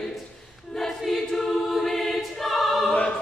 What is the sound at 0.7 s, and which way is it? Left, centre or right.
Choir, centre.